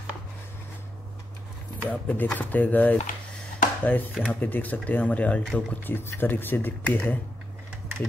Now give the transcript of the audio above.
यहाँ पे देख सकते हैं गाइस यहाँ पे देख सकते हैं हमारे आल्टो कुछ इस तरीके से दिखती है। ये।